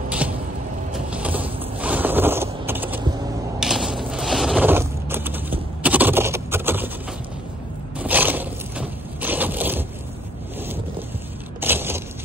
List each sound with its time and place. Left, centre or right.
0.9 s a sound: centre
3.5 s mechanisms: centre
8.0 s crushing: centre
11.6 s vehicle: centre